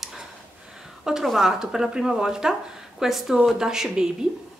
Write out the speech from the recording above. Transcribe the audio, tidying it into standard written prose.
Ho trovato per la prima volta questo Dash Baby.